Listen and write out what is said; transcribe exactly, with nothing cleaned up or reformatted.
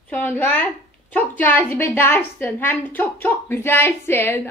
Sonra çok cazibedarsın. Hem de çok çok güzelsin.